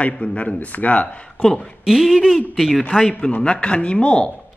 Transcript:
イプになるんですが、この ED っていうタイプの中にも、